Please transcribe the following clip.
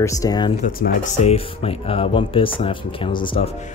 Stand that's MagSafe, my Wumpus, and I have some candles and stuff.